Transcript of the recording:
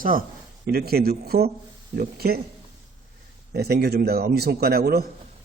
이렇게 넣고 이렇게 당겨줍니다. 엄지손가락으로.